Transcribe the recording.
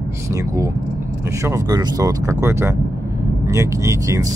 снегу. Еще раз говорю, что вот какой-то некий.